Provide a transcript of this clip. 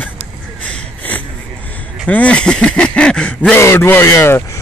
Road Warrior.